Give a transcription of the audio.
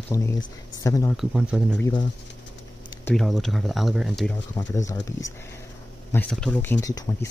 Flonase, $7 coupon for the Nariva, $3 loyalty card for the Oliver, and $3 coupon for the Zarbee's. My subtotal came to 20.